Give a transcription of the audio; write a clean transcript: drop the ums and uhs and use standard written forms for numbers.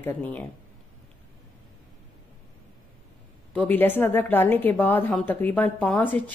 करनी है। तो अभी लहसुन अदरक डालने के बाद हम तकरीबन 5 से